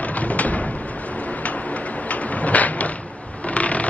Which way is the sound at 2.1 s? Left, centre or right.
Left.